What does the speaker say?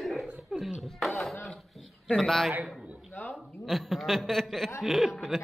Patay.